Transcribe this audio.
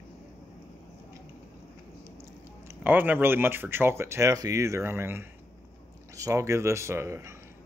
I was never really much for chocolate taffy either. I mean, so I'll give this a